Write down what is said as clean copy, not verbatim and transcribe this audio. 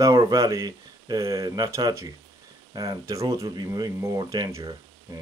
Lower Valley, Nurtaji, and the road will be in more danger.